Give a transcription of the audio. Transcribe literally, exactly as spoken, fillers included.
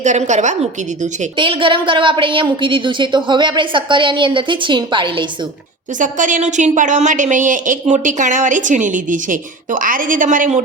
ગરમ કરવા મૂકી દીધું છે. તેલ ગરમ કરવા આપણે અહીંયા મૂકી દીધું છે. તો હવે આપણે સક્કરિયાની અંદરથી છીણ પાડી લઈશું. તો સક્કરિયાનું છીણ પાડવા માટે મેં અહીંયા એક મોટી કાણાવાળી છીણી લીધી છે. તો આ રીતે તમારે.